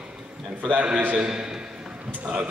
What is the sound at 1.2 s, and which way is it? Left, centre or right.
Speech, centre.